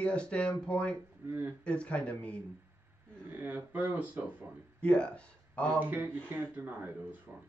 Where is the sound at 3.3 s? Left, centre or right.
Right.